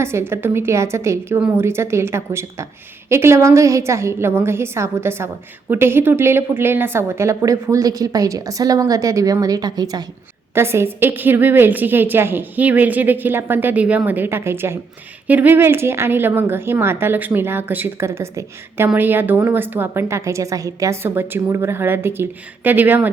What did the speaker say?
नसेल तर तुम्ही तिळाचं तेल किंवा मोहरीचं तेल टाकू शकता. एक लवंग घ्यायचं आहे. लवंग हे साबूत असावं, कुठेही तुटलेलं फुटलेलं नसावं, त्याला पुढे फूल देखील पाहिजे असं लवंग त्या दिव्यामध्ये टाकायचं आहे. तसेच एक हिरवी वेलची घ्यायची आहे. ही वेलची देखील आपण त्या दिव्यामध्ये टाकायची आहे. हिरवी वेलची आणि लवंग हे माता लक्ष्मीला आकर्षित करत असते, त्यामुळे या दोन वस्तू आपण टाकायच्याच आहेत. त्याचसोबत चिमूटभर हळद देखील त्या दिव्यामध्ये.